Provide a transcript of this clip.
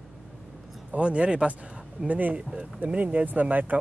O, neri, bas meni nedzna majka.